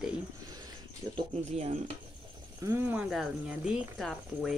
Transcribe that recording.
Eu tô cozinhando uma galinha de capoeira.